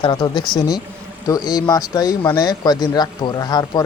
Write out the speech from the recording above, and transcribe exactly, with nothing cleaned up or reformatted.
তারা তো দেখছেনই। তো এই মাছটাই মানে কয়দিন রাখবো, রাখার পরে।